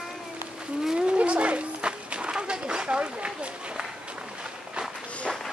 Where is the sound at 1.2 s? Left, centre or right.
Right.